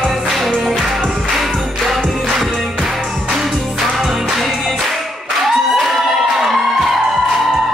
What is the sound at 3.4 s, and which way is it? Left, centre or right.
Music, centre.